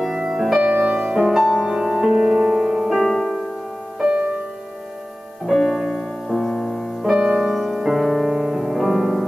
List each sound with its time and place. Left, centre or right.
0.0 s music: centre
4.0 s music: centre
5.5 s music: centre
7.5 s music: centre